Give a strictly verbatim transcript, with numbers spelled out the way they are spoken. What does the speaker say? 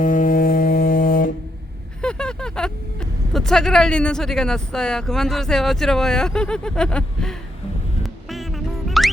도착을 알리는 소리가 났어요. 그만두세요. 어지러워요.